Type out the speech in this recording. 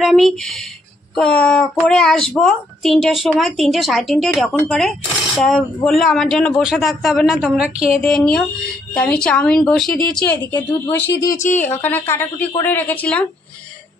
আমি করে আসবো 3টের সময়, 3টে 3:30 যখন পারে। তা বললো আমার জন্য বসে থাকতে হবে না, তোমরা খেয়ে দিয়ে নিও। তা আমি চাউমিন বসিয়ে দিয়েছি, এদিকে দুধ বসিয়ে দিয়েছি, ওখানে কাটাকুটি করে রেখেছিলাম।